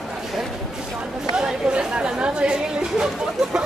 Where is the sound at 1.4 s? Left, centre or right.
Centre.